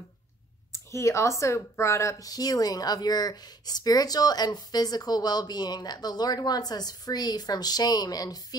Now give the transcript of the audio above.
He also brought up healing of your spiritual and physical well-being, that the Lord wants us free from shame and fear.